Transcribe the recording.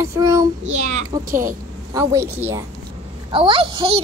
Bathroom? Yeah. Okay, I'll wait here. Oh, I hate